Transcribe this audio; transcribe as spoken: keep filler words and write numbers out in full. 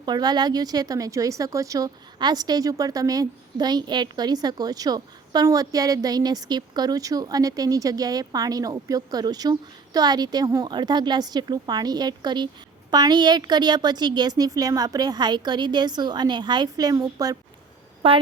પડવા લાગ્યું છે, તમે જોઈ શકો છો. આ સ્ટેજ ઉપર તમે દહીં એડ કરી શકો છો, પણ હું અત્યારે દહીંને સ્કીપ કરું છું અને તેની જગ્યાએ પાણીનો ઉપયોગ કરું છું. તો આ રીતે હું અડધા ગ્લાસ જેટલું પાણી એડ કરી પાણી એડ કર્યા પછી ગેસની ફ્લેમ આપણે હાઈ કરી દઈશું અને હાઈ ફ્લેમ ઉપર. પાણી.